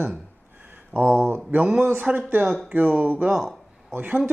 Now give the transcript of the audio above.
명문 사립대학교가 현재.